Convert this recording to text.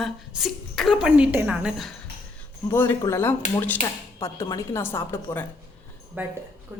சீக்கிரம் பண்ணிட்டேன் நான். 9:30க்குள்ளெல்லாம் முடிச்சிட்டேன். 10 மணிக்கு நான் சாப்பிட போகிறேன். பட்.